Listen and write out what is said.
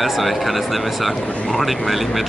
Also, ich kann jetzt nicht mehr sagen Good Morning, weil ich mit